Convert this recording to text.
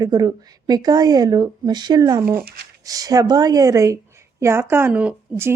మిఖాయేలు, Meshullam, షెబెరై, యాకాను.